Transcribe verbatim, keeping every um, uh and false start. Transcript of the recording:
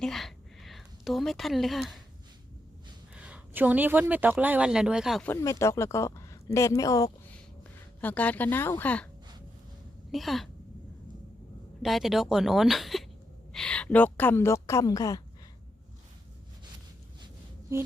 นี่ค่ะ ตัวไม่ทันเลยค่ะ ช่วงนี้ฝนไม่ตกหลายวันแล้วด้วยค่ะฝนไม่ตกแล้วก็แดดไม่ออก อากาศก็หนาวค่ะ นี่ค่ะ ได้แต่ดอกอ่อนๆ ดอกคำดอกคำค่ะ